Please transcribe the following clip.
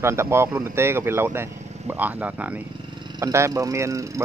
គ្រាន់តែបខ្លួនទៅទេក៏វាលោតដែរបើអស់ដល់ថ្នាក់នេះប៉ុន្តែបើមាន។